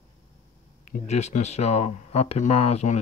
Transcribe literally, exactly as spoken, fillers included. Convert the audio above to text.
Just y'all. I put mine on the.